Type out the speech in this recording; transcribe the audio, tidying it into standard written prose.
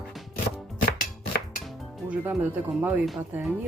Używamy do tego małej patelni.